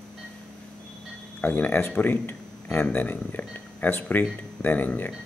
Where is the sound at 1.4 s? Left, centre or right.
Left.